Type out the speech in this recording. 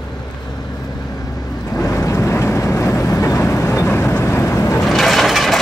(no speech)